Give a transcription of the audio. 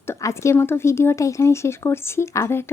তো আজকের মতো ভিডিওটা এখানে শেষ করছি। আরও একটা।